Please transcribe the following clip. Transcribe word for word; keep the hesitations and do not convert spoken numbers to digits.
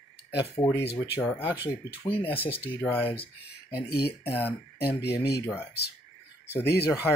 F forties, which are actually between S S D drives and E, um, N V M E drives. So these are higher.